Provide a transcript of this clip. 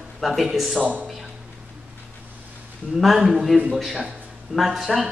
و به حساب بیام. من مهم باشم، مطرح.